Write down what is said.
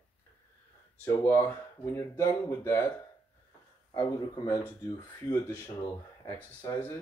So when you're done with that, I would recommend to do a few additional exercises.